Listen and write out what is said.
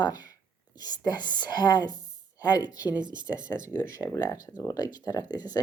İstəsəz, hər ikiniz istəsəz görüşə bilərsiniz. Burada iki tərəf də istəsə.